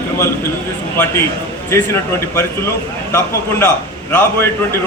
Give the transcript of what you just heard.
కార్యక్రమాలు తెలుగుదేశం పార్టీ చేసినటువంటి పరిస్థితుల్లో తప్పకుండా రాబోయేటువంటి.